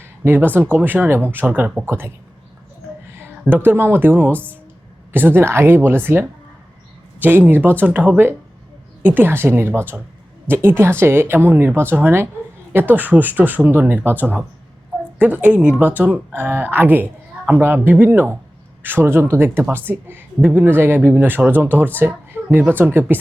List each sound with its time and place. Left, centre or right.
0.0 s speech: right
1.9 s speech: right
3.1 s a sound: right
3.6 s speech: right